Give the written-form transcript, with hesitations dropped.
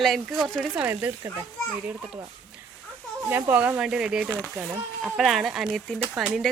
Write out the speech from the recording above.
അല്ല, എനിക്ക് കുറച്ചുകൂടി സമയം ഇത് എടുക്കട്ടെ, വീഡിയോ എടുത്തിട്ട് പോവാം. ഞാൻ പോകാൻ വേണ്ടി റെഡി ആയിട്ട് നിൽക്കുകയാണ്. അപ്പോഴാണ് അനിയത്തിന്റെ പനീന്റെ.